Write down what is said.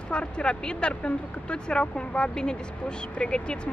Foarte rapid, dar pentru că toți erau cumva bine dispuși, pregătiți.